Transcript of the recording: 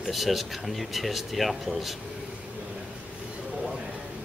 It says, can you taste the apples?